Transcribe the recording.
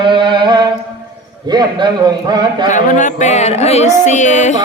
เทียมดังองค์พระเจ้า ค่ะเพิ่นว่าแปดเอ้ยสี่